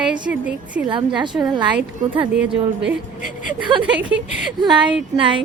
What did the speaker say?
এসে দেখছিলাম যে আসলে লাইট কোথা দিয়ে জ্বলবে, তো দেখি লাইট নাই।